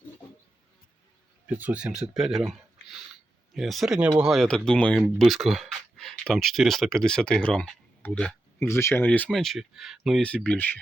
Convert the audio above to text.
575 грам. Середня вага, я так думаю, близько там 450 грам буде. Звичайно, є менші, але є і більші.